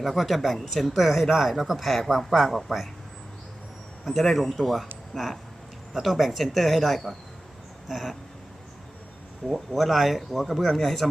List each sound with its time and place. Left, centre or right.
0.0 s speech: centre
4.0 s a man's voice: centre
9.5 s speech: centre